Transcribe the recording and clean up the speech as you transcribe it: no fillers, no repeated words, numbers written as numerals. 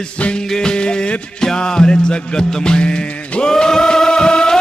सिंह प्यार जगत में।